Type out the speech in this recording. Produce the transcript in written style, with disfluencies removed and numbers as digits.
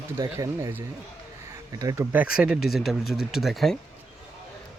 একটু দেখেন, এই যে এটা একটু ব্যাক সাইডের ডিজাইনটা আমি যদি একটু দেখাই।